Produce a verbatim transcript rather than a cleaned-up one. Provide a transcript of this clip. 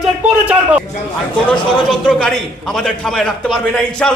করে ছাড়বো। আর কোন ষড়যন্ত্রকারী আমাদের থামায় রাখতে পারবে না ইনশাআল্লাহ।